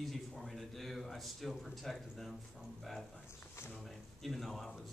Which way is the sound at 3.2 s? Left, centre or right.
Left.